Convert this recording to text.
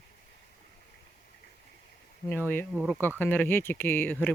У нього є в руках енергетики і гриб.